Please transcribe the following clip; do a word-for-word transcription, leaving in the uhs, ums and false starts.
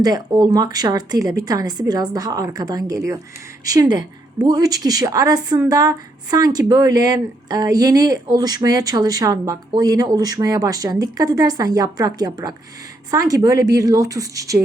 De olmak şartıyla bir tanesi biraz daha arkadan geliyor. Şimdi bu üç kişi arasında sanki böyle e, yeni oluşmaya çalışan, bak o yeni oluşmaya başlayan, dikkat edersen yaprak yaprak, sanki böyle bir lotus çiçeği.